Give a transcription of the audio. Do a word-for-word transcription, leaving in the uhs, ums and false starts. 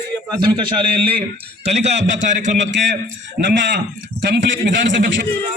ಪ್ರಾಥಮಿಕ ಶಾಲೆಯಲ್ಲಿ ಕಲಿಕಾ ಹಬ್ಬ ಕಾರ್ಯಕ್ರಮಕ್ಕೆ ನಮ್ಮ ಕಂಪ್ಲಿ ವಿಧಾನಸಭಾ ಕ್ಷೇತ್ರದ.